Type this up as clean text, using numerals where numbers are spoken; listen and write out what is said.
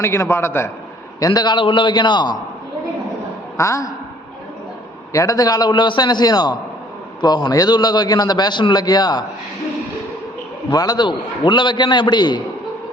கவனிக்கணும் பாடத்தை. எந்த காலை உள்ள வைக்கணும்? ஆ, இடது காலை உள்ள வச்சா என்ன செய்யணும்? போகணும். எது உள்ள வைக்கணும்? அந்த பேஷன் உள்ளக்கியா? வலது உள்ள வைக்கணும். எப்படி?